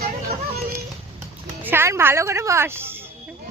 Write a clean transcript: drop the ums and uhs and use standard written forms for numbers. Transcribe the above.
শান, ভালো করে বস।